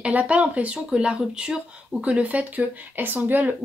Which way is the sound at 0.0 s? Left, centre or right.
Right.